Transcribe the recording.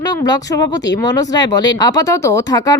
নং ব্লক সভাপতি মনোজ রায় বলেন, আপাতত থাকার